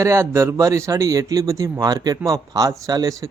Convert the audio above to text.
અત્યારે આ દરબારી સાડી એટલી બધી માર્કેટમાં ફાસ્ટ ચાલે છે.